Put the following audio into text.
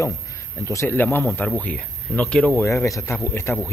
Entonces le vamos a montar bujías. No quiero volver a regresar estas bujías.